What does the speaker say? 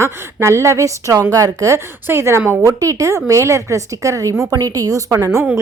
நல்லாவே ஸ்ட்ராங்காக இருக்குது. ஸோ இதை நம்ம ஒட்டிட்டு மேலே இருக்கிற ஸ்டிக்கரை ரிமூவ் பண்ணிவிட்டு யூஸ் பண்ணணும்.